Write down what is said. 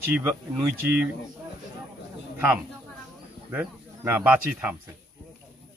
23 de, na 53 se.